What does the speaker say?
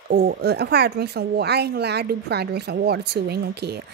Or I probably drink some water. I ain't gonna lie, I do probably drink some water too. Ain't gonna care.